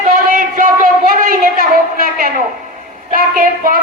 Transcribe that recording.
দলের যত বড়ই নেতা হোক না কেন, তাকে।